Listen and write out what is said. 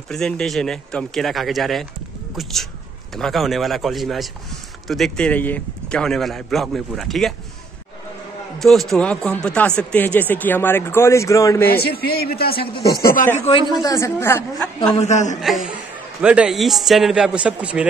Presentation है, तो हम केला खा के जा रहे हैं। कुछ धमाका होने वाला है कॉलेज में आज, तो देखते रहिए क्या होने वाला है ब्लॉग में पूरा, ठीक है। दोस्तों आपको हम बता सकते हैं जैसे कि हमारे कॉलेज ग्राउंड में, सिर्फ यही बता सकते दोस्तों, बाकी कोई नहीं बता सकता, हम बता सकते हैं। बट इस चैनल पे आपको सब कुछ मिलेगा।